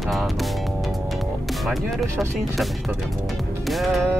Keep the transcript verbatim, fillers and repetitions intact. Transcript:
あのー、マニュアル初心者の人でもギア